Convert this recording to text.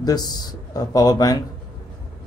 This power bank.